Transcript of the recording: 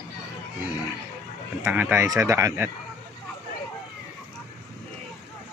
Punta nga tayo sa dagat.